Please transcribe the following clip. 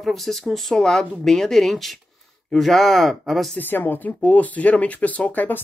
Para vocês que um solado bem aderente. Eu já abasteci a moto em posto, geralmente o pessoal cai bastante.